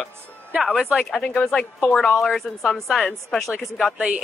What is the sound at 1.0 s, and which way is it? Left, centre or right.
Speech, centre.